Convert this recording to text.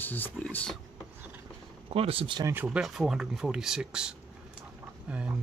Is this quite a substantial, about 446, and